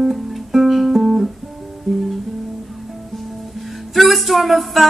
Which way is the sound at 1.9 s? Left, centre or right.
Centre.